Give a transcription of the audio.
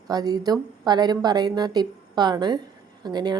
അപ്പോൾ ഇതും പലരും പറയുന്ന ടിപ്പാണ്. അങ്ങനെയാണ്.